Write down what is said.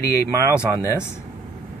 Miles on this.